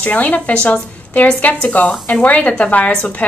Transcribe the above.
Australian officials, they are skeptical and worried that the virus would pose